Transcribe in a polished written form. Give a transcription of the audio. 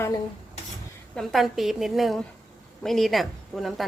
นึง น้ำตาลปี๊บนิดนึง ไม่นิดอ่ะ ดูน้ำตาล